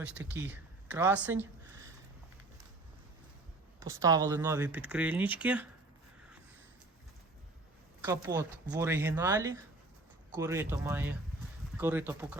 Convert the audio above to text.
Ось такий красень. Поставили нові підкрильнички. Капот в оригіналі. Корито має корито.